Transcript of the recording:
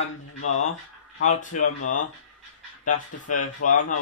And more. How to and more. That's the first one.